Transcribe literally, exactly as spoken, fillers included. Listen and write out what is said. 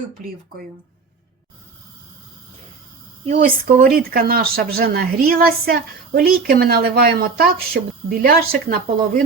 Плівкою. І ось сковорідка наша вже нагрілася. Олійки ми наливаємо так, щоб біляшик наполовину.